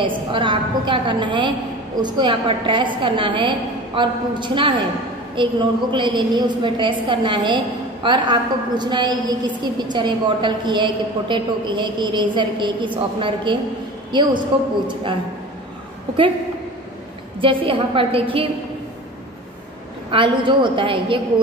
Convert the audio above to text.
और आपको क्या करना है, उसको यहाँ पर ट्रेस करना है और पूछना है। एक नोटबुक ले लेनी है, उसमें ट्रेस करना है और आपको पूछना है ये किसकी पिक्चर है, बॉटल की है कि पोटैटो की है कि इरेजर के कि शॉर्पनर के, ये उसको पूछना है। ओके, जैसे यहाँ पर देखिए आलू जो होता है ये गोल।